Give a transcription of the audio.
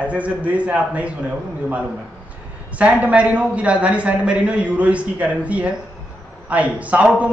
ऐसे ऐसे देश है आप नहीं सुने होंगे, मुझे मालूम है। सेंट मैरिनो की राजधानी Saint Marino, euro इसकी करेंसी है। आइए, साओ टोम।